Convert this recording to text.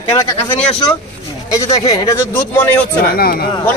Camera কাছে নিয়ে আসো। এই যে দেখেন, এটা যে দুধ মনে হচ্ছে না। না, না।